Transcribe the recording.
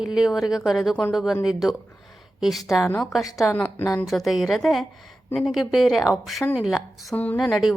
ಇಲ್ಲಿಯವರೆಗೆ ಕರೆದುಕೊಂಡು ಬಂದಿದ್ದು. ಇಷ್ಟಾನೋ ಕಷ್ಟಾನೋ ನನ್ನ ಜೊತೆ ಇರದೆ ನಿನಗೆ ಬೇರೆ ಆಪ್ಷನ್ ಇಲ್ಲ. ಸುಮ್ಮನೆ ನಡಿ.